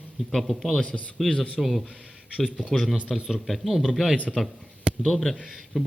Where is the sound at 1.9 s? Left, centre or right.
Right.